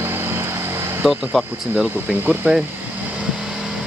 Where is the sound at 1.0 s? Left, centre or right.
Centre.